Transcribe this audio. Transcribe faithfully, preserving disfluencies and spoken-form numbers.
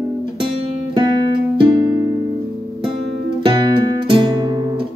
(no speech)